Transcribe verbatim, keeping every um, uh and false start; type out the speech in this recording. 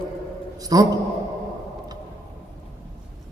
Stop.